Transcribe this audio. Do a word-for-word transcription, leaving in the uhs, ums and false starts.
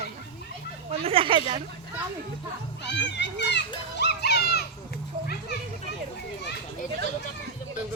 অন্য জায়গায় যান।